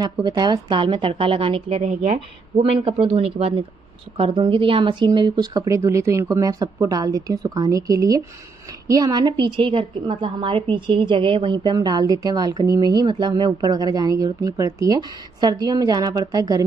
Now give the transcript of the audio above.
आपको बताया बस दाल में तड़का लगाने के लिए रह गया है, वो मैं इन कपड़ों धोने के बाद कर दूंगी। तो यहाँ मशीन में भी कुछ कपड़े धुले तो इनको मैं सबको डाल देती हूँ सुखाने के लिए। ये हमारे ना पीछे ही घर, मतलब हमारे पीछे ही जगह है, वहीं पे हम डाल देते हैं बालकनी में ही, मतलब हमें ऊपर वगैरह जाने की जरूरत नहीं पड़ती है। सर्दियों में जाना पड़ता है, गर्मी।